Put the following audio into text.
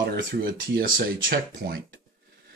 Through a TSA checkpoint.